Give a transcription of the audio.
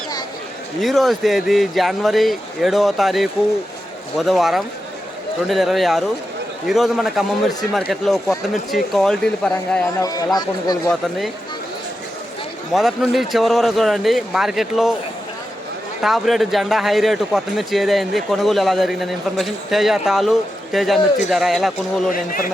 ఈరోజు తేదీ జనవరి 7వ తారీఖు బుధవారం 2026. ఈరోజు మన ఖమ్మం మిర్చి మార్కెట్లో కొత్త మిర్చి క్వాలిటీల పరంగా ఎలా కొనుగోలు పోతుంది, మొదటి నుండి చివరి వరకు చూడండి. మార్కెట్లో టాప్ రేటు జెండా, హై రేటు కొత్త మిర్చి ఏదైంది, కొనుగోలు ఎలా జరిగిందని ఇన్ఫర్మేషన్, తేజ తాలు, తేజ మిర్చి ధర ఎలా కొనుగోలు ఇన్ఫర్మేషన్.